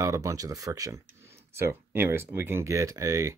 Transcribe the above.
Out a bunch of the friction. So anyways, we can get a